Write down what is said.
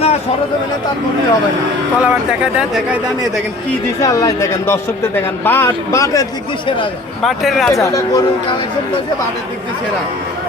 না সরজমিনে তার গরুই হবে না। তলাবার দেখা দেন। দেখাই দেন, এই দেখেন কি দিছে আল্লাহ, দেখেন দর্শকদের দেখেন, বাটের দিক দিয়ে সেরা। বাটের রাজা। গরু কালেকশন করেছে বাটের দিক দিয়ে সেরা।